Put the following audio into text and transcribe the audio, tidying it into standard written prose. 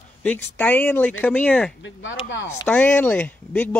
Big Stanley, come here. Big butterball. Stanley, big boy.